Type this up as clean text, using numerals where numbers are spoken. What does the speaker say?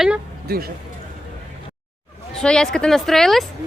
Дуже. Що, Яська, ти настроїлась?